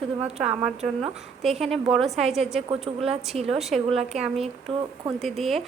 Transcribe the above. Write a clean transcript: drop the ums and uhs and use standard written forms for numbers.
শুধুমাত্র আমার জন্য। তো এখানে বড় সাইজের যে কচুগুলো ছিল সেগুলোকে আমি একটু খুন্তি দিয়ে।